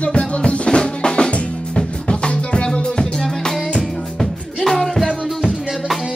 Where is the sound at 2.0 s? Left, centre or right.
Left.